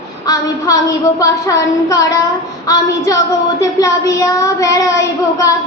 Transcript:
আমি ভাঙিব পাষাণ কারা, আমি জগতে প্লাবিয়া বেড়াইব।